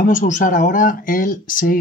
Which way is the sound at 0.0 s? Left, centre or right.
Left.